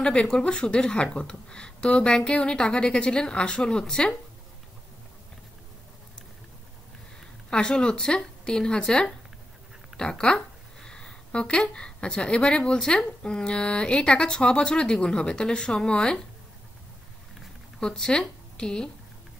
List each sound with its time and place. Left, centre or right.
0.0 s speech: left
7.4 s speech: centre
17.7 s speech: centre